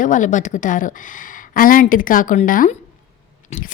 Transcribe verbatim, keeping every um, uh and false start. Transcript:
వాళ్ళు బతుకుతారు. అలాంటిది కాకుండా.